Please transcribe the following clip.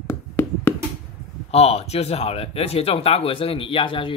哦，就是好了。而且这种打鼓的声音，你压下去。